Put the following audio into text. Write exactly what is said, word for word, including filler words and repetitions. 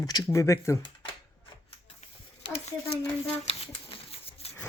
Bu küçük bir bebektin. Asya'dan yani daha küçük.